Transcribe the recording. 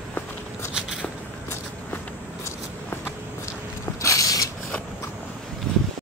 (no speech)